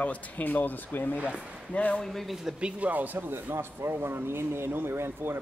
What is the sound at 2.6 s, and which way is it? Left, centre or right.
Speech, right.